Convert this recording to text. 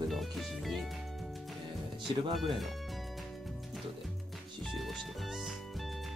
の生地に、シルバーグレーの糸で刺繍をしてます。